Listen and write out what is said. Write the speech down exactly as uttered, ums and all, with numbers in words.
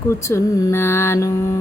కుచున్నాను.